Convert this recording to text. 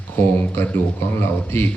โครงกระดูกของเราที่